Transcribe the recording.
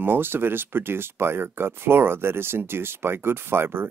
Most of it is produced by your gut flora that is induced by good fiber.